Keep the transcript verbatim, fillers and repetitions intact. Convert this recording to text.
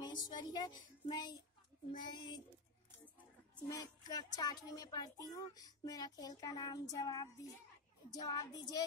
रामेश्वरी है। मैं मैं मैं कक्षा आठवीं में पढ़ती हूँ। मेरा खेल का नाम जवाब दी जवाब दीजिए।